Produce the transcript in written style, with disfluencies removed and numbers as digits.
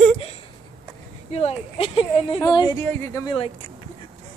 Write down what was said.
You're like, and in the video you're gonna be like.